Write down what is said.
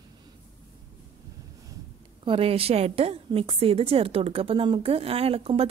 കുറേശ്ശെയായിട്ട് mix ചെയ്ത് ചേർത്ത് കൊടുക്കുക. അപ്പോൾ നമുക്ക് ആ ഇളക്കുമ്പോൾ